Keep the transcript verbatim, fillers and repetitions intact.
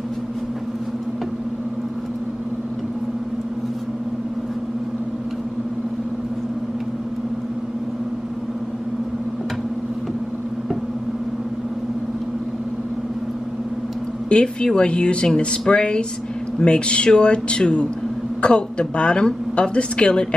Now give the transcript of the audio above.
If you are using the sprays, make sure to coat the bottom of the skillet.